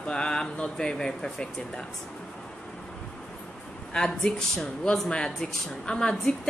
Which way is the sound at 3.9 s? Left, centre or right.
Centre.